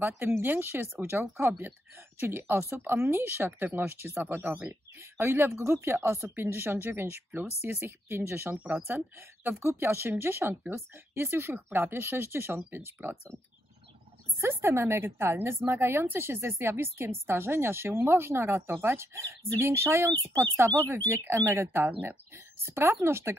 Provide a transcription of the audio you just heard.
Tym większy jest udział kobiet, czyli osób o mniejszej aktywności zawodowej. O ile w grupie osób 59+ jest ich 50%, to w grupie 80+ jest już ich prawie 65%. System emerytalny zmagający się ze zjawiskiem starzenia się można ratować, zwiększając podstawowy wiek emerytalny. Sprawność tego